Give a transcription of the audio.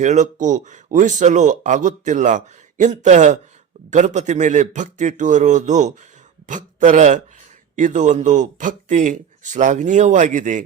ಹೇಳಕ್ಕೂ ಊಹಿಸಲು ಆಗುತ್ತಿಲ್ಲ. ಇಂತಹ ಗಣಪತಿ ಮೇಲೆ ಭಕ್ತಿ ಇಟ್ಟಿರುವುದು ಭಕ್ತರ ಇದು ಒಂದು ಭಕ್ತಿ ಶ್ಲಾಘನೀಯವಾಗಿದೆ.